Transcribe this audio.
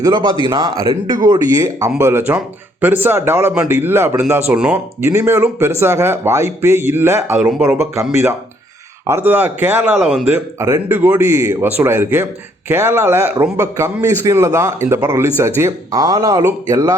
இதில் பார்த்தீங்கன்னா 2 கோடியே 50 லட்சம். பெருசாக டெவலப்மெண்ட் இல்லை அப்படின்னு தான் சொல்லணும். இனிமேலும் பெருசாக வாய்ப்பே இல்லை, அது ரொம்ப ரொம்ப கம்மி தான். அடுத்ததாக கேரளாவில் வந்து 2 கோடி வசூலாயிருக்கு. கேரளாவில் ரொம்ப கம்மி ஸ்க்ரீனில் தான் இந்த படம் ரிலீஸ் ஆச்சு. ஆனாலும் எல்லா